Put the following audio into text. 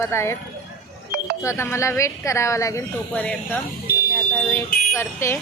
आहेत. सो आता मला वेट करावा लागेल तोपर्यंत. तर मी आता वेट करते.